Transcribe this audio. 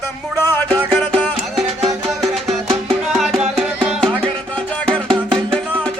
తమ్ముడా జాగ్రత్త, జాగ్రత్త జాగ్రత్త చెల్లెలా.